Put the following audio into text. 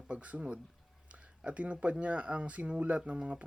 Pagsunod, at tinupad niya ang sinulat ng mga.